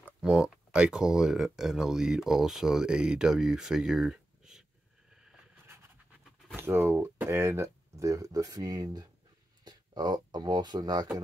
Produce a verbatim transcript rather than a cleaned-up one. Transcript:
Well, I call it an Elite also, the A E W figure. So, and the, the Fiend. I'm also not gonna.